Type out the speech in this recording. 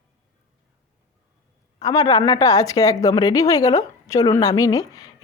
আমার রান্নাটা আজকে একদম রেডি হয়ে গেল। চলুন নামিয়ে নিই।